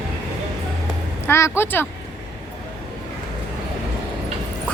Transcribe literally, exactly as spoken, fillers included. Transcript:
కూర్చో.